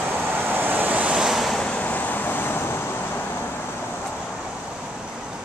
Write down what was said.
(no speech)